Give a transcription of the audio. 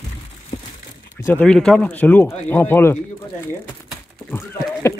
Putain, t'as vu le câble? C'est lourd. Prends-le.